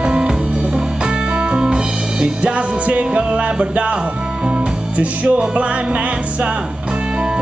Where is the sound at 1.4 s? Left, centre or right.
Centre.